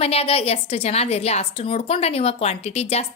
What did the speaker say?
ಮನ್ಯಾಗ ಎಷ್ಟು ಜನ ಇರಲಿ ಅಷ್ಟು ನೋಡ್ಕೊಂಡ ನೀವು ಕ್ವಾಂಟಿಟಿ ಜಾಸ್ತಿ.